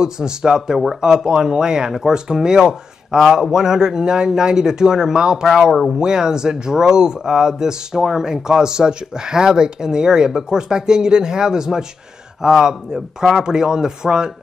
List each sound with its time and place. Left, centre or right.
0.0 s speech: centre